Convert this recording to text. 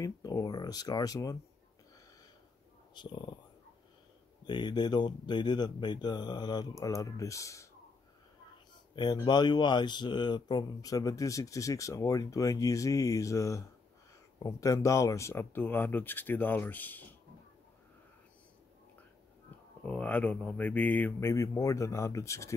Or a scarce one. So they didn't make a lot of this. And value wise, from 1766 according to NGC is from $10 up to $160. Oh, I don't know, maybe more than $160.